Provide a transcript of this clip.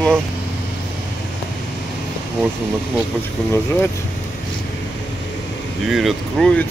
Можно на кнопочку нажать, дверь откроется.